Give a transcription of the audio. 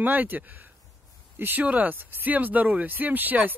Понимаете? Еще раз, всем здоровья, всем счастья.